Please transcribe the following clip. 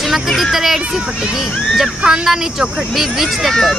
मैं कती तरेड़ सी पटगी, जब खानदानी चौखट भी बीच तक।